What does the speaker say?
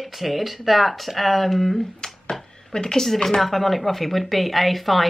That With the Kisses of His Mouth by Monique Roffey would be a 5